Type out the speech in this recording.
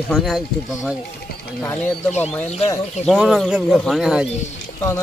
Faní háiye, Bormar. Faní edde Borma ende? Borma ende faní háiye.